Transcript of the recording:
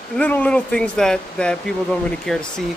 Little things that people don't really care to see.